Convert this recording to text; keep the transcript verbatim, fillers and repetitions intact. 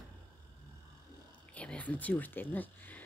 Еве, значи, уште еднаш.